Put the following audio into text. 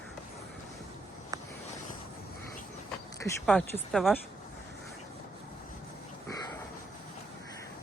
Kış bahçesi de var.